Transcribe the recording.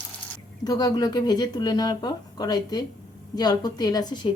ধোকাগুলোকে ভেজে তুলে নেওয়ার পর কড়াইতে যে অল্প তেল আছে সেই